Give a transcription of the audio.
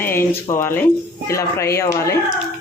వేయించుకోవాలి. ఇలా ఫ్రై అవ్వాలి.